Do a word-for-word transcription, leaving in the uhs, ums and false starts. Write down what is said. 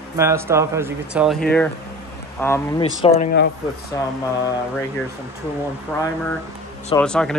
Masked off, as you can tell here. Um, I'm gonna be starting off with some, uh, right here, some two in one primer. So it's not gonna